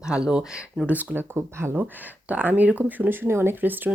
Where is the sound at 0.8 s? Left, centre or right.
Right.